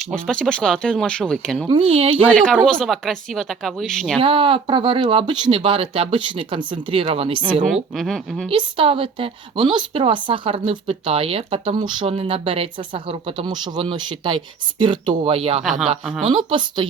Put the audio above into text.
О, спасибо, що сказала, а то я думала, що викину. Вона Ні, я його така розова, красива така вишня. Я проварила, обычный варите, обычный концентрированный сироп. І ставите. Воно сперва сахар не впитає, тому що не набереться сахару, тому що воно, считай, спиртова ягода. Воно постоїть.